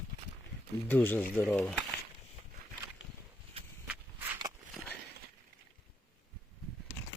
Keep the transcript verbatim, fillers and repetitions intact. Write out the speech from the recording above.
Дуже здорова.